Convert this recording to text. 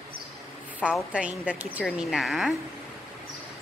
Falta ainda aqui terminar.